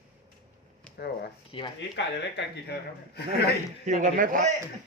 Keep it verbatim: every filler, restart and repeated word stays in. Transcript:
ใช่เหรอ ขี่ไป นี่กะจะเล่นกันกี่ turn ครับ ฮิวกันไม่พัก